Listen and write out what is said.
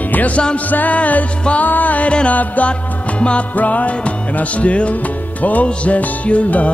Yes, I'm satisfied and I've got my pride, and I still possess your love.